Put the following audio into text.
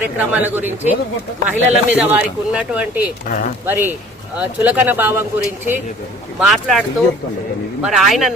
కార్యక్రమాల గురించి, మహిళల మీద వారికి ఉన్నటువంటి మరి చులకన భావం గురించి మాట్లాడుతూ మరి ఆయన.